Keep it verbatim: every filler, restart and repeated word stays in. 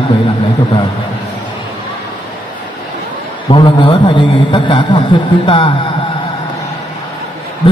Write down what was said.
Bị làm lễ chào cờ. Một lần nữa thầy đề nghị tất cả các học sinh chúng ta.